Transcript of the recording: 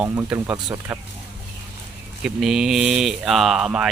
ของเมืองตะลุงผักสดครับ คลิปนี้มา